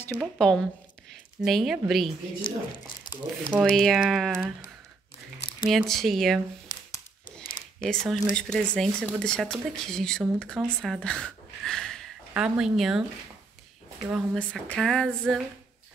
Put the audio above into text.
De bombom. Nem abri. Foi a minha tia. Esses são os meus presentes. Eu vou deixar tudo aqui, gente. Tô muito cansada. Amanhã eu arrumo essa casa.